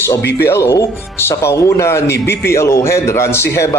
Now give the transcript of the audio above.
O BPLO sa panguna ni BPLO Head Rancy Heba.